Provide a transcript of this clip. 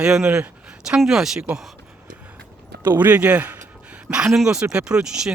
자연을 창조하시고 또 우리에게 많은 것을 베풀어 주신.